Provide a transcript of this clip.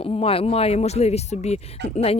має можливість собі найняти.